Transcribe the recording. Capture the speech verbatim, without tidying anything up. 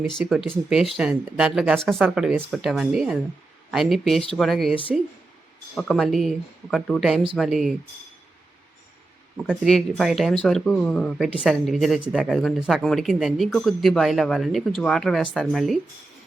Mixie కొట్టేసిన paste, దాంట్లో గసగసాలు కూడా వేసి కొట్టామండి. అన్నీ పేస్ట్ కూడా వేసి ఒక మళ్ళీ ఒక టూ టైమ్స్, మళ్ళీ ఒక three five times వరకు పెట్టేశారండి విజిల్ వచ్చేదాకా. అది కొంచెం సగం ఉడికిందండి. ఇంకో కొద్ది బాయిల్ అవ్వాలండి. కొంచెం వాటర్ వేస్తారు మళ్ళీ.